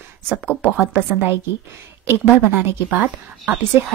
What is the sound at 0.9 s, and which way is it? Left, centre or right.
Speech, right.